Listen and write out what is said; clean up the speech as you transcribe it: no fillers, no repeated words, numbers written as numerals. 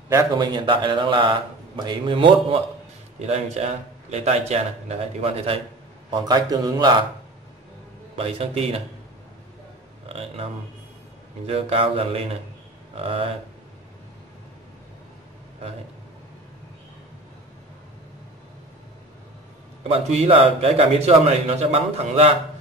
Led của mình hiện tại là đang là 71 đúng không ạ? Thì đây mình sẽ lấy tay che này. Đấy, thì các bạn thể thấy khoảng cách tương ứng là 7 cm này. Đấy, 5, mình giơ cao dần lên này. Đấy. Đấy. Các bạn chú ý là cái cảm biến siêu âm này nó sẽ bắn thẳng ra.